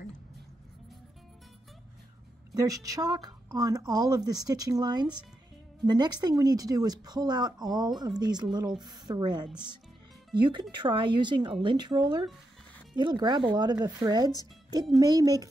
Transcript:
There's chalk on all of the stitching lines. The next thing we need to do is pull out all of these little threads. You can try using a lint roller. It'll grab a lot of the threads. It may make